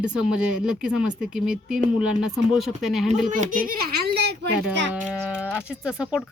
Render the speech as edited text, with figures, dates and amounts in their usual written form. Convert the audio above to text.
म्हणजे लकी समजते की मी तीन मुलांना सांभाळू शकते आणि हँडल करते. तर अशीच सपोर्ट.